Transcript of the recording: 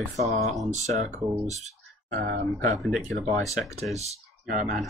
Far on circles, perpendicular bisectors, and